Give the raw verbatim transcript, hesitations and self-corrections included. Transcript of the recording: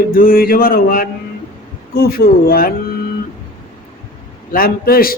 দুই জবর ওয়ান, কুফুয়ান। লাম পেশ।